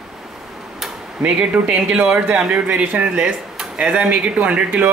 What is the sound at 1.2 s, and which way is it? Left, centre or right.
Speech, right.